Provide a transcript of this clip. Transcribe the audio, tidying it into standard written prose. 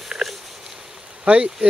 はい。